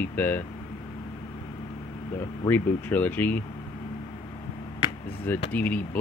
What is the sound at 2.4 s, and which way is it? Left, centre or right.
Speech, centre.